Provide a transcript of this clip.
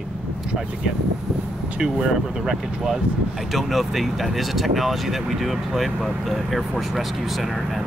Tried to get to wherever the wreckage was. I don't know if that is a technology that we do employ, but the Air Force Rescue Center and